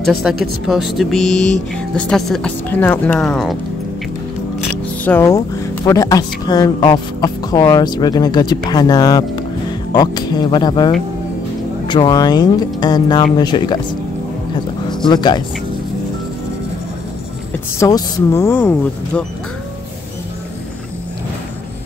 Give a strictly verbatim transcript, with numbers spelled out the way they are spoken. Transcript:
Just like it's supposed to be. Let's test the S Pen out now. So for the S Pen, of of course, we're gonna go to pen up. Okay, whatever. Drawing, and now I'm gonna show you guys. Look, guys. It's so smooth. Look.